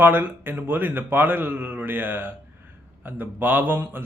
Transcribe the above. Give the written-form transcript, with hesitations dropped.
பாடல் என்னும்போது இந்த பாடலுடைய அந்த பாவம்.